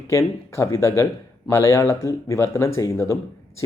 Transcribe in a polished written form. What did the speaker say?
കെൻ കവിതകൾ മലയാളത്തിൽ വിവർത്തനം ചെയ്യുന്നതും.